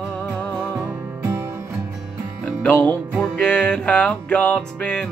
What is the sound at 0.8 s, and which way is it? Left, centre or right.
Music, right.